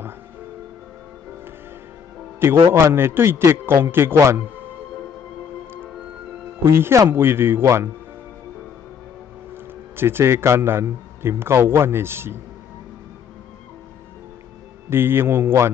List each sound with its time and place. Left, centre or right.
2.7 s a man's voice: right
6.6 s a man's voice: right
9.9 s a man's voice: right
14.9 s a man's voice: right